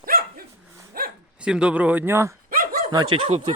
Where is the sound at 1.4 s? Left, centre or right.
Centre.